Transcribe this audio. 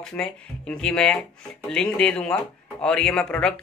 में इनकी मैं लिंक दे दूंगा। और ये मैं प्रोडक्ट।